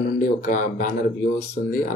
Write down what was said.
నుండి ఒక banner view వస్తుంది.